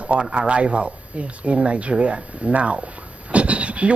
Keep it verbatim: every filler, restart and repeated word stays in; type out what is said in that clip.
On arrival Yes. in Nigeria now. You